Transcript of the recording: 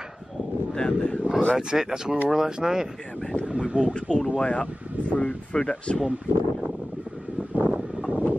Down there. Oh, that's it? That's where we were last night? Yeah, man. And we walked all the way up through that swamp. Up.